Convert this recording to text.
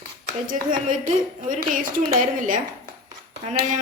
കഴിച്ച സമയത്ത് ഒരു ടേസ്റ്റും ഉണ്ടായിരുന്നില്ല. അതുകൊണ്ടാണ്.